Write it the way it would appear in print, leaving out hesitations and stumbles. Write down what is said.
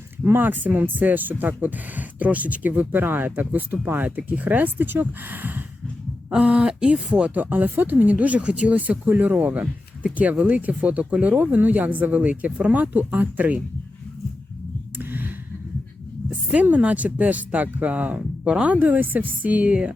Максимум це, що так от трошечки випирає, так виступає такий хрестичок. І фото. Але фото мені дуже хотілося кольорове. Таке велике фото кольорове, ну як за велике, формату А3. З цим ми наче теж так порадилися всі.